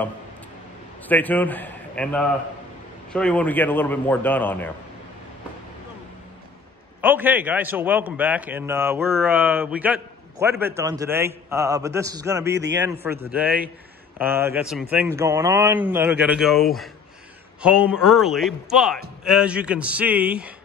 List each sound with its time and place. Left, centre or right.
1.0 s a man's voice: centre
7.0 s a man's voice: centre
12.4 s a man's voice: right
13.0 s a man's voice: centre